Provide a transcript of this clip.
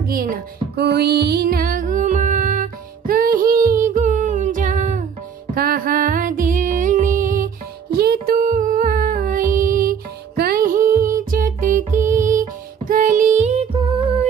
ना कोई नगमा कहीं गूंजा, कहा दिल ने ये तू आई, कहीं चटकी कली।